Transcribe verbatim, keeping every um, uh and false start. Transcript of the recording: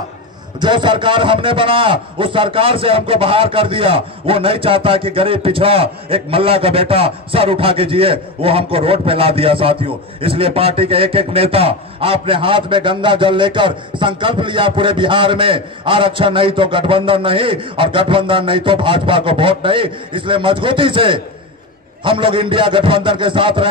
जो सरकार हमने बनाया उस सरकार से हमको बाहर कर दिया। वो नहीं चाहता कि गरीब पिछड़ा एक मल्ला का बेटा सर उठा के जिए, वो हमको रोड पे ला दिया साथियों। इसलिए पार्टी के एक एक नेता आपने हाथ में गंगा जल लेकर संकल्प लिया पूरे बिहार में, आरक्षण नहीं तो गठबंधन नहीं और गठबंधन नहीं तो भाजपा को वोट नहीं। इसलिए मजबूती से हम लोग इंडिया गठबंधन के साथ रहे।